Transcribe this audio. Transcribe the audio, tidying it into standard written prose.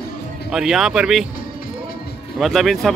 और यहाँ पर भी मतलब इन सब।